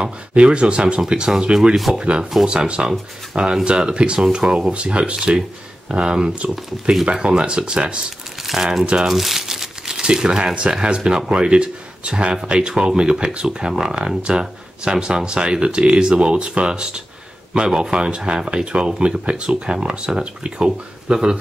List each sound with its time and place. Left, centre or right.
0.3 s speech: right
8.5 s speech: centre